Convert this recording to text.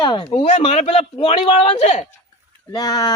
આવે છે. ઉવે, મારે પેલા પોણી વાળવાનું છે. એટલે.